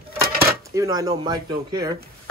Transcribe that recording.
Even though I know Mike don't care.